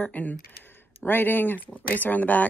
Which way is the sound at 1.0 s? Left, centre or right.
Left.